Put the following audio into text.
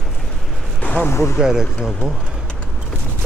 Hamburgerek znowu.